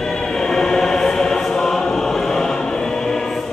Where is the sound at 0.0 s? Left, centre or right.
Centre.